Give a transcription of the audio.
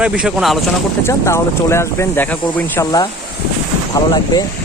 বিষয়ে কোনো আলোচনা করতে চান তাহলে চলে আসবেন, দেখা করবো ইনশাল্লাহ, ভালো লাগবে।